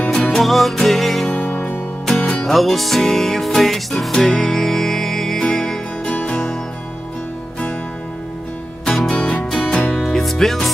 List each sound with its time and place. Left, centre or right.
0.0 s music: centre
1.3 s music: left
2.0 s music: centre
6.1 s music: left
8.8 s music: centre
9.1 s music: centre
9.9 s music: centre